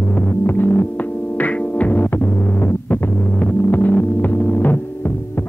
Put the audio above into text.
(no speech)